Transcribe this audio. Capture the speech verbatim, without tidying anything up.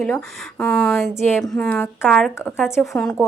যে কার কাছে ফোন।